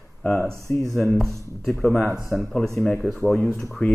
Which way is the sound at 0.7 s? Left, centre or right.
Left.